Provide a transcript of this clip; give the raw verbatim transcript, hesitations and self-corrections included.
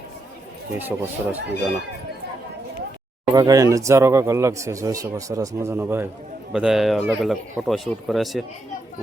જોઈ શકો, સરસ મજાનો કાકા, અહીંયા નજારો કાંઈક અલગ છે. જોઈ શકો, સરસ મજાનો ભાઈ, બધા અલગ અલગ ફોટો શૂટ કરે છે.